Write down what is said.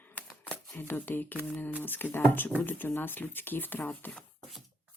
Гидоти, які вони на нас кидають, чи будуть у нас людські втрати?